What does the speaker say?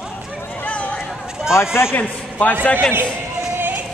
5 seconds. 5 seconds.